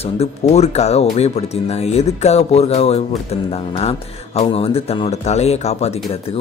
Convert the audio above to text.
வந்து போருக்காக உபயோகப்படுத்தியிருந்தாங்க. எதுக்காக போருக்காக உபயோகப்படுத்தியிருந்தாங்கன்னா, அவங்க வந்து தன்னோட தலையை காப்பாற்றிக்கிறதுக்கு.